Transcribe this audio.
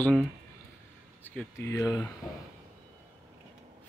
Let's get the